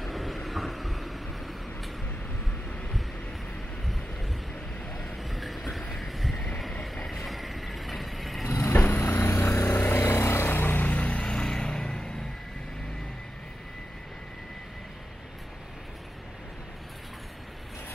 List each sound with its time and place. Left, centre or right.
0.0 s vehicle: centre
5.1 s vehicle: centre
5.9 s a sound: centre
6.3 s vehicle: centre
7.2 s vehicle: centre
8.5 s vehicle: left
10.9 s vehicle: left; by 12.1 s centre